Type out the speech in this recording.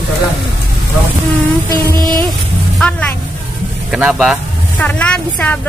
Pilih online. Kenapa? Karena bisa.